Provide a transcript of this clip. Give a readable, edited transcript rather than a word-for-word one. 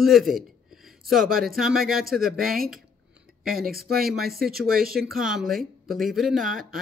Livid. So by the time I got to the bank and explained my situation calmly, believe it or not,